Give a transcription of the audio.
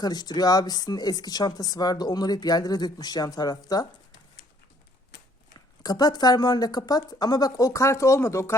Karıştırıyor. Abisinin eski çantası vardı. Onları hep yerlere dökmüş yan tarafta. Kapat, fermuarla kapat. Ama bak o kart olmadı. O kart.